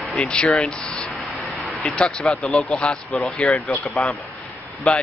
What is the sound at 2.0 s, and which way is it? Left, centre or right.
Speech, centre.